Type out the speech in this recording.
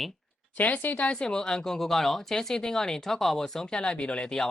ချဲဆီတိုက်စစ်မှူးအန်ကွန်ကိုကတော့ချဲဆီတင်းကနေထွက်ခွာဖို့ဆုံးဖြတ်လိုက်ပြီလို့လည်းသိရပါ